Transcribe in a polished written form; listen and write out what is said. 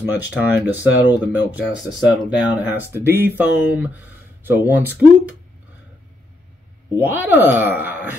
Much time to settle. The milk has to settle down. It has to defoam. So one scoop. Water.